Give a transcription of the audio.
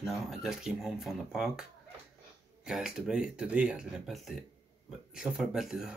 Now I just came home from the park. Guys, today has been the best day, but so far best day.